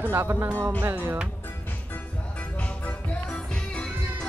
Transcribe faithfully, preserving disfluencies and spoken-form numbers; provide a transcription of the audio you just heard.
Aku nggak pernah ngomel yo.